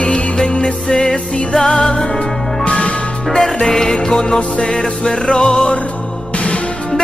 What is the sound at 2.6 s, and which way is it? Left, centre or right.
Music, left.